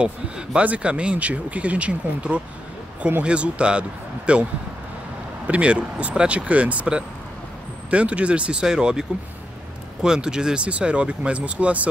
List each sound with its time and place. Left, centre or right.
0.0 s speech: centre
5.5 s speech: right
10.0 s speech: centre